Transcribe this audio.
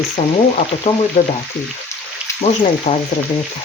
Саму, а потім додати їх. Можна і так зробити.